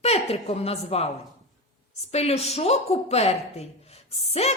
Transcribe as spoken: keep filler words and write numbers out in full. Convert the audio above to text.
Петриком назвали. З пелюшок упертий, все.